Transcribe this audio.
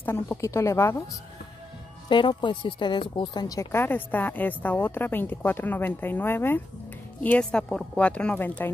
Están un poquito elevados, pero pues si ustedes gustan checar, está esta otra $24.99 y está por $4.99.